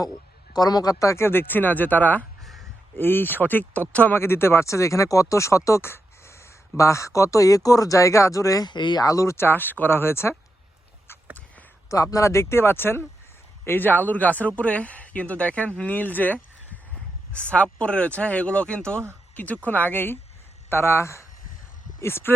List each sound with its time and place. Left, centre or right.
0.5 s a man's voice: left
1.1 s speech: left
2.4 s a sound: centre
3.0 s speech: left
4.1 s speech: left
12.1 s speech: left; by 19.0 s centre
19.6 s speech: left
20.7 s speech: left